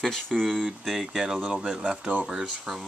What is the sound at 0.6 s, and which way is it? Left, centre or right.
Speech, centre.